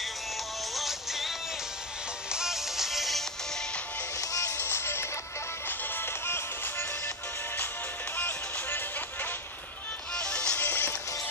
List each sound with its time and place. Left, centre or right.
0.7 s music: centre
2.3 s music: centre
4.6 s music: left
5.7 s music: left
8.2 s music: left
10.1 s music: left
10.6 s music: left